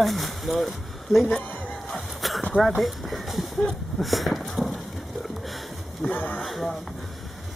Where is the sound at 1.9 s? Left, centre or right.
Centre.